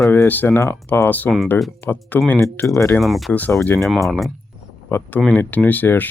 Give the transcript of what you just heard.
പ്രവേശന പാസുണ്ട്. 10 മിനിറ്റ് വരെ നമുക്ക് സൗജന്യമാണ്. 10 മിനിറ്റിനു ശേഷം.